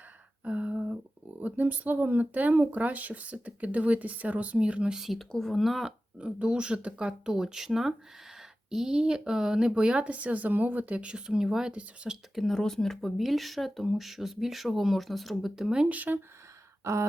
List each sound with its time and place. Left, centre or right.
0.4 s a sound: centre
1.4 s speech: right; by 5.9 s centre
6.1 s speech: centre
12.3 s speech: centre; by 16.2 s right
16.8 s speech: right